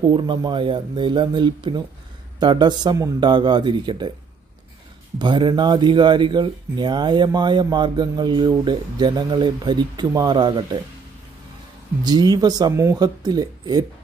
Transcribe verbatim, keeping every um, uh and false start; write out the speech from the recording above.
പൂർണ്ണമായ നിലനിൽപ്പിനു തടസ്സമുണ്ടാകാതിരിക്കട്ടെ. ഭരണാധികാരികൾ ന്യായമായ മാർഗങ്ങളിലൂടെ ജനങ്ങളെ ഭരിക്കുമാറാകട്ടെ. ജീവസമൂഹത്തിലെ.